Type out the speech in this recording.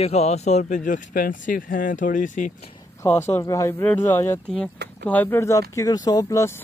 ख़ास तौर पे जो एक्सपेंसिव हैं थोड़ी सी, ख़ास तौर पे हाइब्रिड्स आ जाती हैं, तो हाइब्रिड्स आपकी अगर 100 प्लस।